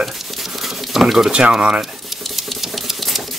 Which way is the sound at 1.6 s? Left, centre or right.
Centre.